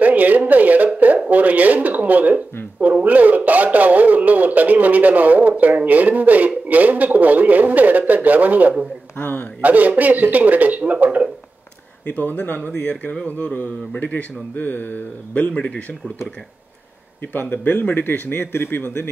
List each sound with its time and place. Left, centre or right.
0.0 s a sound: right
1.3 s speech: right
9.2 s a man's voice: left
9.6 s speech: right
12.1 s a man's voice: left
17.3 s a man's voice: left